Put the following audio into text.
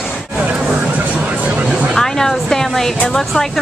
I know, Stanley, it looks like the